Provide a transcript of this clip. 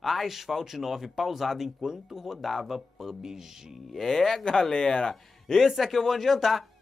Asphalt 9 pausado enquanto rodava PUBG. É, galera, esse aqui eu vou adiantar.